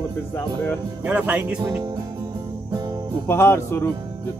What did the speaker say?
एउटा फ्लाइङ किस पनि। उपहार स्वरूप।